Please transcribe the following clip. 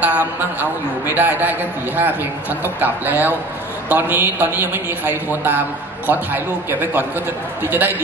ตามมั่งเอาอยู่ไม่ได้ได้แค่4-5 เพลงฉันต้องกลับแล้ว ตอนนี้ยังไม่มีใครโทรตาม ขอถ่ายรูปเก็บไว้ก่อนก็จะได้.